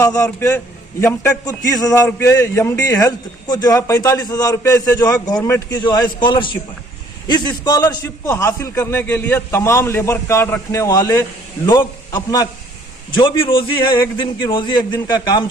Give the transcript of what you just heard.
हजार रुपये, एमटेक को 30,000 रुपये, एमडी हेल्थ को जो है 45,000 रुपये, इसे जो है गवर्नमेंट की जो है स्कॉलरशिप है। इस स्कॉलरशिप को हासिल करने के लिए तमाम लेबर कार्ड रखने वाले लोग अपना जो भी रोजी है, एक दिन की रोजी, एक दिन का काम।